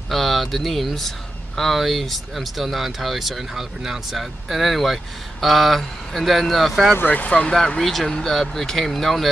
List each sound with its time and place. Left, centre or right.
0.1 s speech: centre
6.9 s speech: left
7.5 s speech: centre